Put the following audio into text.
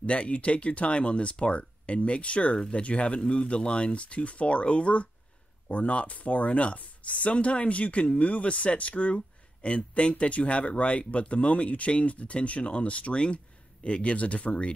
that you take your time on this part and make sure that you haven't moved the lines too far over or not far enough. Sometimes you can move a set screw and think that you have it right, but the moment you change the tension on the string, it gives a different reading.